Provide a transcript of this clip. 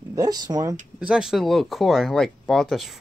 This one is actually a little cool. I like bought this.